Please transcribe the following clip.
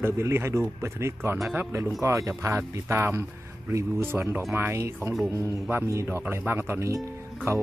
เดอะเบลลี่ให้ดูไปทีนี้ก่อนนะครับเดี๋ยวลุงก็จะพาติดตามรีวิวสวนดอกไม้ของลุงว่ามีดอกอะไรบ้างตอนนี้เขา